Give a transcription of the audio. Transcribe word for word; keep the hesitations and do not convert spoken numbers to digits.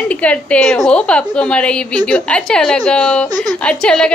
करते हैं। होप आपको हमारा ये वीडियो अच्छा लगा हो। अच्छा लगा।